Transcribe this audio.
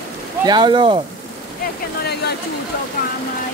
Diablo. Es que no le dio al chucho, cama.